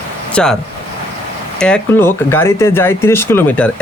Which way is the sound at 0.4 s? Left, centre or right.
Centre.